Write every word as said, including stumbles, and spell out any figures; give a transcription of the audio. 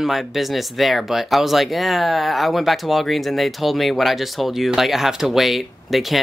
My business there, but I was like, yeah, I went back to Walgreens and they told me what I just told you. Like, I have to wait. They can't.